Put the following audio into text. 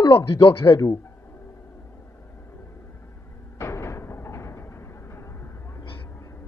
Lock the dog's head o.